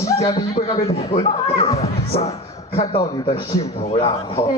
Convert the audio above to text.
真离婚，要离婚，看到你的幸福啦，吼。